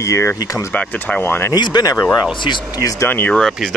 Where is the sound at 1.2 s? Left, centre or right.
Left.